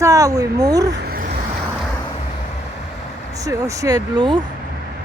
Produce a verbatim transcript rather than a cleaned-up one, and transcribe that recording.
Cały mur przy osiedlu.